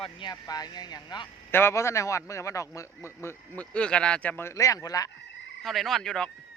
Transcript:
อนเงียปลาเงียหยังเนาะ แต่ว่าบ่ทันได้ฮอดมื้อมันดอก มื้อก็น่าจะมื้อแลงพุ้นละ เฮาได้นอนอยู่ดอก